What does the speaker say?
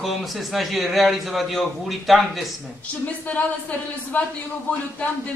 Se snažili realizovat jeho vůli tam, kde jsme. Щоб ми старалися реалізувати Його волю там, де